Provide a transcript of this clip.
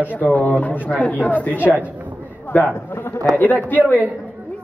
Что нужно их встречать. Да. Итак, первый.